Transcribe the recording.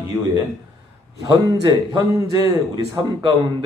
이후에 현재 우리 삶 가운데.